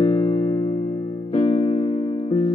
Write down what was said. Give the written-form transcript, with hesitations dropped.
(no speech)